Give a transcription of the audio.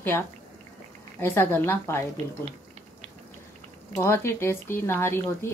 कि आप ऐसा गलना पाए। बिल्कुल बहुत ही टेस्टी नहारी होती।